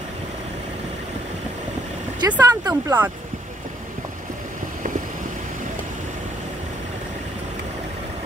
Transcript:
Ce s-a întâmplat?